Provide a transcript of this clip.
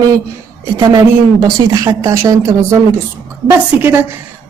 تمارين بسيطة حتى عشان تنظم لك السكر. بس كده.